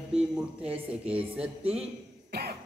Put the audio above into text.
Rabbiin murteesse keessatti.